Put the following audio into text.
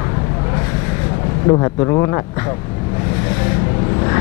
Duh, hatur nuhun.